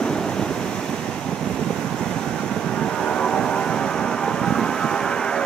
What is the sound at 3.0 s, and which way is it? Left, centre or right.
Vehicle, centre.